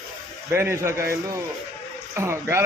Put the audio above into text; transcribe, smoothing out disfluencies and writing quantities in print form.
బేనీసాకాయలు.